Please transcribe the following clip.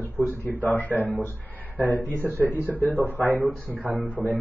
Positiv darstellen muss, diese Bilder frei nutzen kann, verwenden.